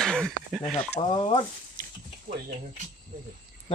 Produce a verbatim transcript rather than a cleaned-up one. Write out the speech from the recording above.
นะครับป๊อด กล้วยยัง